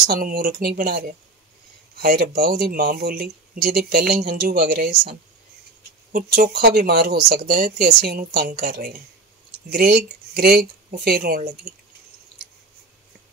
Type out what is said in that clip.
سانوں مورکھ نہیں بنا رہیا۔ ہائے ربا، اوہدی ماں بولی، جیہدے پہلاں ہی ہنجو وگ رہے سن۔ اوہ چوکھا بیمار ہو سکدا ہے تے اسیں اوہنوں تنگ کر رہے ہاں۔ گریگ، گریگ، اوہ فیر رون لگی۔